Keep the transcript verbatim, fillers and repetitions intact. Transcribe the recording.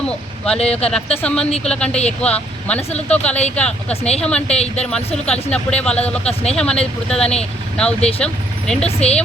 వాళ్ళ యొక్క రక్త సంబంధికుల కంటే ఎక్కువ మనసులతో కలయిక. ఒక స్నేహం అంటే ఇద్దరు మనసులు కలిసినప్పుడే వాళ్ళ ఒక స్నేహం అనేది పుడుతుందని నా ఉద్దేశం. రెండు సేమ్.